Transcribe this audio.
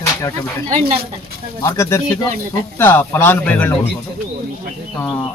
Charitable ಮಾರ್ಗದರ್ಶಿಗಳು ಸೂಕ್ತ ಫಲಾನುಭವಿಗಳನ್ನ ಹುಡ್ಕೋದು.